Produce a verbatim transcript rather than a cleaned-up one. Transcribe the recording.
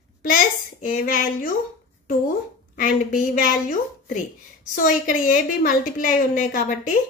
plus A value two and B value three. So ఇక్కడ AB multiply ఉన్నాయి కాబట్టి.